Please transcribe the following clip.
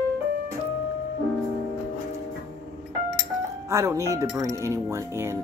I don't need to bring anyone in.